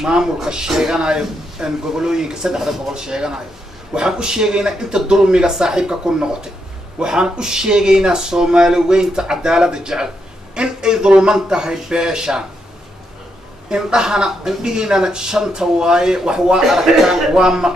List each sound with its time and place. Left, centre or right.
0.0 s speech: centre
13.7 s speech: centre